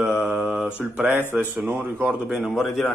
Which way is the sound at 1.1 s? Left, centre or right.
Right.